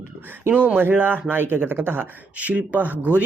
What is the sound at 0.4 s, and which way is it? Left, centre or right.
Speech, right.